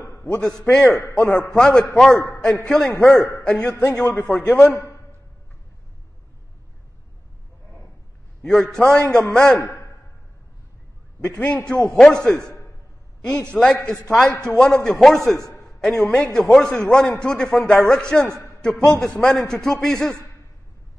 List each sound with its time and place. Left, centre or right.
0.2 s a man's voice: centre
1.1 s a man's voice: centre
3.6 s a man's voice: left
8.4 s a man's voice: centre
9.6 s a man's voice: left
11.3 s a man's voice: left